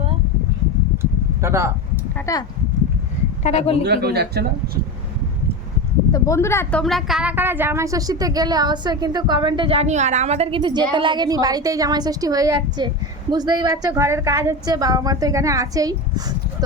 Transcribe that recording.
Tata. Tata tata করলি কি করে? বন্ধুরা কেউ যাচ্ছে না। তো বন্ধুরা, তোমরা কারা কারা জামাই ষষ্ঠীতে গেলে অবশ্যই কিন্তু কমেন্টে জানিও। আর আমাদের কিন্তু যেতে লাগেনি, বাড়িতেই জামাই ষষ্ঠী হয়ে যাচ্ছে। বুঝতেই পারছো, ঘরের কাজ হচ্ছে, বাবা মা তো এখানে আছেই।